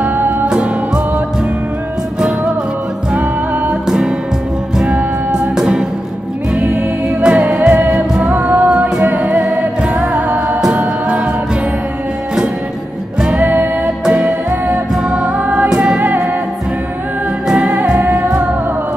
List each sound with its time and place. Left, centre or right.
0.0 s music: right
0.5 s music: centre
3.8 s music: centre
4.8 s music: centre
8.6 s music: centre
9.0 s music: right
13.4 s music: right
14.0 s music: centre
15.7 s music: centre
16.0 s music: right
18.1 s music: centre